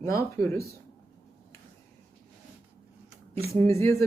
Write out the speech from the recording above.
Ne yapıyoruz? İsmimizi yazabiliyoruz.